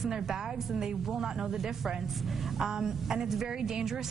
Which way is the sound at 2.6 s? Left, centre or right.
Centre.